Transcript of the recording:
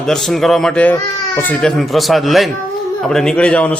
દર્શન કરવા માટે. પછી ત્યાંથી પ્રસાદ લઈને આપણે નીકળી જવાનું.